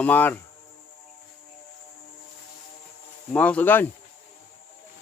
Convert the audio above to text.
Mar. Mouse again.